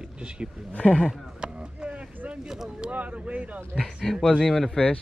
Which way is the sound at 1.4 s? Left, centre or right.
Right.